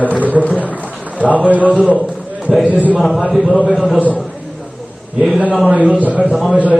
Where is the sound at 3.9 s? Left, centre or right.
Right.